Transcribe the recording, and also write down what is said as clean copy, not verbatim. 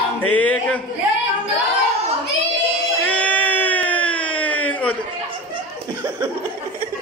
एक, तीन।